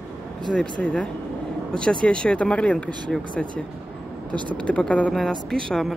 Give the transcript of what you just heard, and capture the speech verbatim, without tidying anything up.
Посмотри, посмотри, да? Вот сейчас я еще это Марлен пришлю, кстати. То, что ты пока там, наверное, спишь, а